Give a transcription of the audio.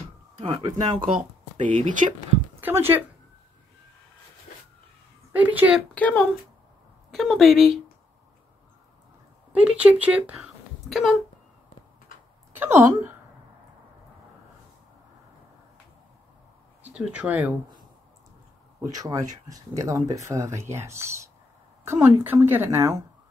All right, we've now got baby Chip. Come on, Chip. Baby Chip, come on. Come on, baby. Baby Chip Chip. Come on. Come on. Let's do a trail. We'll try. Let's get that one a bit further. Yes. Come on, come and get it now.